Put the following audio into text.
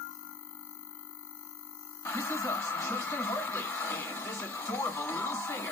This Is Us, Justin Hartley, and this adorable little singer.